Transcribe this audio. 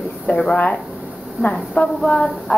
So bright. Nice bubble bath.